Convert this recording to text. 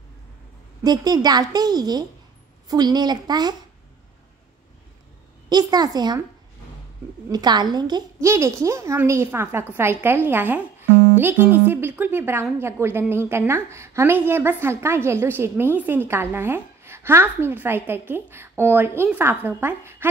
देखते डालते ही ये फूलने लगता है। इस तरह से हम निकाल लेंगे। ये देखिए हमने ये फाफड़ा को फ्राई कर लिया है, लेकिन इसे बिल्कुल भी ब्राउन या गोल्डन नहीं करना, हमें यह बस हल्का येलो शेड में ही इसे निकालना है। Half minute fry करके और इन फाफड़ों पर।